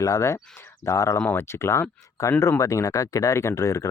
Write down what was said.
இல்லாத தாராளமாக வச்சுக்கலாம். கன்றும் பார்த்தீங்கன்னாக்கா கிடாரி கன்று இருக்கிற.